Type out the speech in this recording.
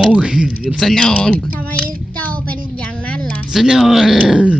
สนุก ทำไมเจ้าเป็นอย่างนั้นล่ะ สนุก